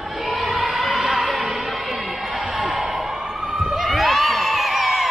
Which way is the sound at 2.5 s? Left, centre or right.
Centre.